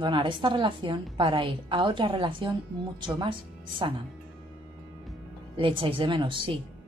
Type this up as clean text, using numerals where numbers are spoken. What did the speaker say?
Abandonar esta relación para ir a otra relación mucho más sana. Le echáis de menos, sí.